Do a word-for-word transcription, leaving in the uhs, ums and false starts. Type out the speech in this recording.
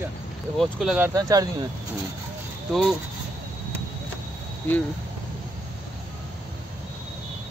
Watch को लगा था चार्जिंग में, तो ये।